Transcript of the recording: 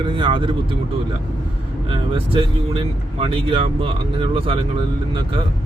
യാതൊരു ബുദ്ധിമുട്ടുമില്ല. Western union, MoneyGram അങ്ങനെയുള്ള സ്ഥലങ്ങളിൽ നിന്നൊക്കെ.